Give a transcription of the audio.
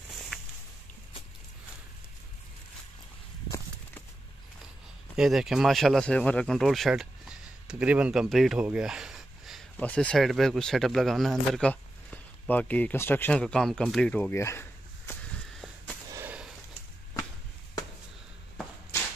ये देखें माशाल्लाह से हमारा कंट्रोल शेड तकरीबन कंप्लीट हो गया है। बस इस साइड पे कुछ सेटअप लगाना है अंदर का, बाकी कंस्ट्रक्शन का काम कंप्लीट हो गया है।